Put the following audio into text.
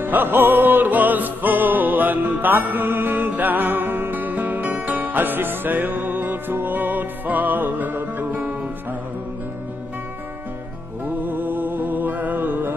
Her hold was full and battened down as she sailed toward far Liverpool town. Oh,